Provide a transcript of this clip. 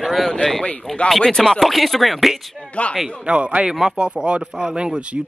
Hey, wait, on God, peep into my fucking Instagram, bitch. God. Hey, no, hey, my fault for all the foul language. You.